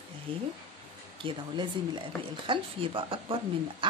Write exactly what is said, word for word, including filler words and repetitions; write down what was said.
اهي كده. ولازم الخلف يبقى أكبر من.